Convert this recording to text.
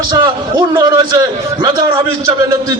উন্নয়ন হয়েছে মেজর হাফিজ সাহেবের নেতৃত্বে।